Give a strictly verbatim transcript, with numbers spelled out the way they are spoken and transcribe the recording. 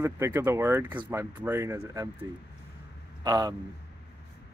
Think of the word because my brain is empty. Um.